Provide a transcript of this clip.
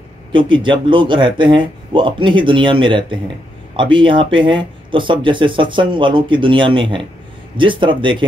क्योंकि जब लोग रहते हैं वो अपनी ही दुनिया में रहते हैं। अभी यहाँ पे हैं तो सब जैसे सत्संग वालों की दुनिया में हैं। जिस तरफ देखें।